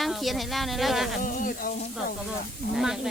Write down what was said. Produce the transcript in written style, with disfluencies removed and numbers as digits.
เขียนให้เล่าในเราอยาก เอาของเจ้า บอกก็บอกมัก